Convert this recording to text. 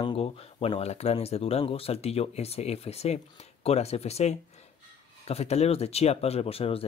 Bueno, Alacranes de Durango, Saltillo SFC, Coras FC, Cafetaleros de Chiapas, Reboceros de